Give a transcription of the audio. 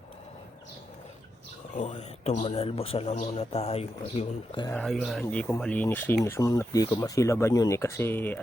Oh, ito, manalbosa lang muna tayo. Ayun, kaya ayun, hindi ko malinis-linis muna, hindi ko masilaban yun eh kasi.